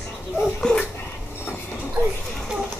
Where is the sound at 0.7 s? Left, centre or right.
Centre.